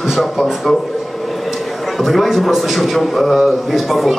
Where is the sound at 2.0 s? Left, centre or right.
Centre.